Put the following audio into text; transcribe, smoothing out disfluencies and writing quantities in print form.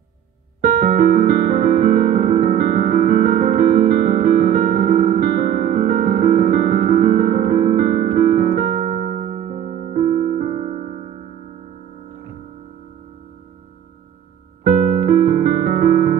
(no speech)